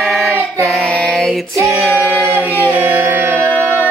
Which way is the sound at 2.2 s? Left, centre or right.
Right.